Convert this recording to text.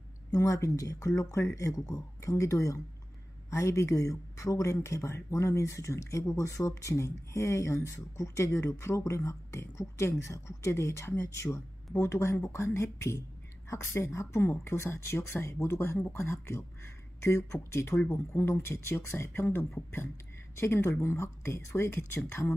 융합인재, 글로컬 외국어, 경기도형, IB 교육, 프로그램 개발, 원어민 수준, 외국어 수업 진행, 해외 연수, 국제교류 프로그램 확대, 국제행사, 국제대회 참여 지원, 모두가 행복한 해피, 학생, 학부모, 교사, 지역사회, 모두가 행복한 학교, 교육복지, 돌봄, 공동체, 지역사회, 평등, 보편, 책임 돌봄 확대, 소외계층, 다문화.